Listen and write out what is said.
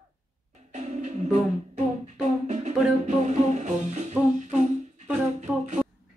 Boom, boom, boom, boom, boom, boom, boom, boom, boom, boom, boom.